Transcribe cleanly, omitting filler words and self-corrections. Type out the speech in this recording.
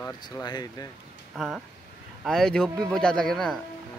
और चला है। हाँ, अरे धूप भी बहुत ज़्यादा लगे ना।